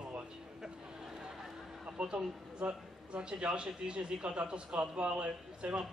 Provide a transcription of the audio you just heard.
A potom za tie ďalšie týždne vznikla táto skladba, ale chcem vám